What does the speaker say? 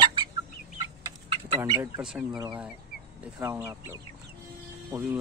तो 100% मुर्गा है, देख रहा हूँ आप लोग। वो भी।